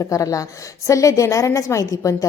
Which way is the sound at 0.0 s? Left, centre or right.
Left.